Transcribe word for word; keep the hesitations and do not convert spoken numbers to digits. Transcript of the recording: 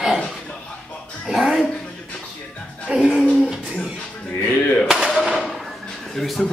Nine. Ten. Yeah. It was super.